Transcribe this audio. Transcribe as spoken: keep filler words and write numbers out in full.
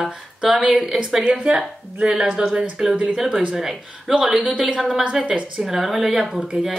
Toda mi experiencia de las dos veces que lo utilicé lo podéis ver ahí. Luego lo he ido utilizando más veces sin grabármelo ya porque ya